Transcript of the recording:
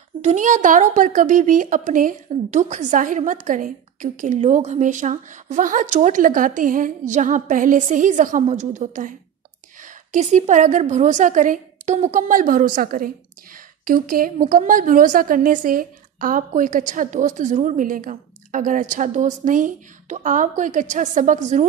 दुनियादारों पर कभी भी अपने दुख जाहिर मत करें, क्योंकि लोग हमेशा वहाँ चोट लगाते हैं जहाँ पहले से ही ज़ख्म मौजूद होता है। किसी पर अगर भरोसा करें तो मुकम्मल भरोसा करें, क्योंकि मुकम्मल भरोसा करने से आपको एक अच्छा दोस्त ज़रूर मिलेगा। अगर अच्छा दोस्त नहीं तो आपको एक अच्छा सबक ज़रूर।